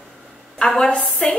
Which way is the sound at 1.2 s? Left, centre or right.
Centre.